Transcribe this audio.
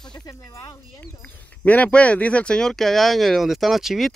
Porque se me va huyendo. Miren pues, dice el señor que allá en donde están las chivitas.